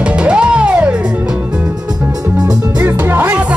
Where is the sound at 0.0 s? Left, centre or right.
Centre.